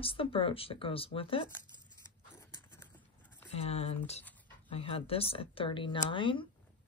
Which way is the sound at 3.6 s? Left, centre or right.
Left.